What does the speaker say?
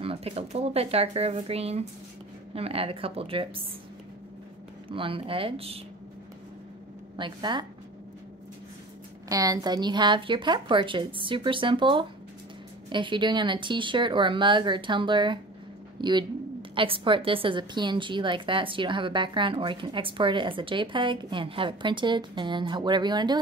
I'm gonna pick a little bit darker of a green. I'm gonna add a couple drips along the edge, like that. And then you have your pet portrait. Super simple. If you're doing it on a t-shirt or a mug or a tumbler, you would export this as a PNG like that so you don't have a background, or you can export it as a JPEG and have it printed and whatever you want to do.